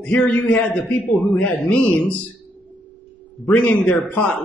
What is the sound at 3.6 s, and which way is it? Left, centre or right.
Speech, left.